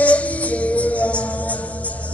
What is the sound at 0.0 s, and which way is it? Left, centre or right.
Music, left.